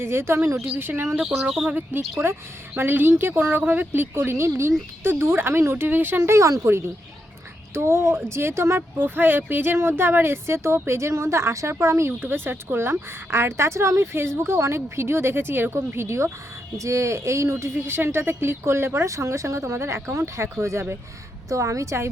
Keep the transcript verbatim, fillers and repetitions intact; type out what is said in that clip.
যেহেতু আমি নোটিফিকেশানের মধ্যে কোনো রকমভাবে ক্লিক করে, মানে লিঙ্কে কোনো রকমভাবে ক্লিক করিনি, লিঙ্ক তো দূর, আমি নোটিফিকেশানটাই অন করিনি। তো যেহেতু আমার প্রোফাইল পেজের মধ্যে আবার এসছে, তো পেজের মধ্যে আসার পর আমি ইউটিউবে সার্চ করলাম। আর তাছাড়াও আমি ফেসবুকেও অনেক ভিডিও দেখেছি এরকম ভিডিও, যে এই নোটিফিকেশানটাতে ক্লিক করলে পরে সঙ্গে সঙ্গে তোমাদের অ্যাকাউন্ট হ্যাক হয়ে যাবে। তো আমি চাই।